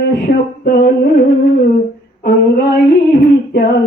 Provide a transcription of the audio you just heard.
शब्दान अंगाई त्या.